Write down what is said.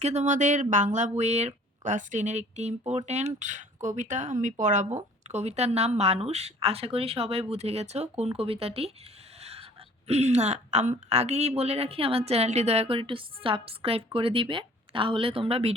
আজকে তোমাদের বাংলা বইয়ের ক্লাস 10-এর একটি ইম্পর্ট্যান্ট কবিতা আমি পড়াবো। কবিতার নাম মানুষ। আশা করি সবাই বুঝে গেছো কোন কবিতাটি। আগেই বলে রাখি, আমার চ্যানেলটি দয়া করে একটু সাবস্ক্রাইব করে দিবে, তাহলে তোমরা।